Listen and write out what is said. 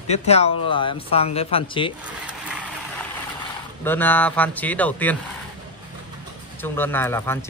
Tiếp theo là em sang cái phan chí. Đơn phan chí đầu tiên. Chung đơn này là phan chí.